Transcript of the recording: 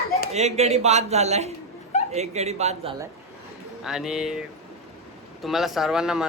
एक गडी बाद झालाय, एक गडी बाद झालाय. आणि तुम्हाला सर्वांना.